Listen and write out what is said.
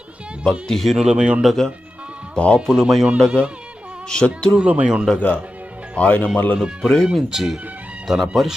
భక్తిహీనులమై ఉండగా, పాపులమై ఉండగా, శత్రువులమై ఉండగా ఆయన మనలను ప్రేమించి తన.